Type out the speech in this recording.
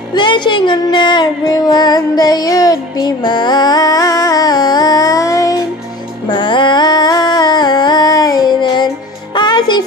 Wishing on everyone that you'd be mine, mine. And I see.